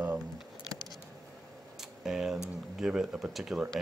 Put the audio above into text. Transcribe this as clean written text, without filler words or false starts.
and give it a particular